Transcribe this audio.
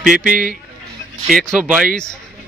PP 122।